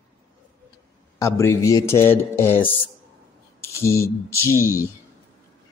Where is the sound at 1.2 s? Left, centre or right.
Centre.